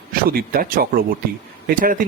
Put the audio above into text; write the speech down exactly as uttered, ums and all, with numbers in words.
সুদীপ্তা চক্রবর্তী। এছাড়া তিনি।